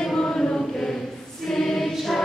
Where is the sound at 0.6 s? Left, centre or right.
Centre.